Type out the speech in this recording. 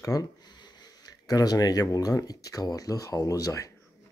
Garajina ega bo'lgan ikki qavatli hovli joy.